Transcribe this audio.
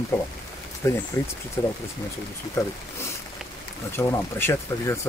Zdeněk Fritz, předseda okresního soudu Svitavy. Začalo nám pršet, takže se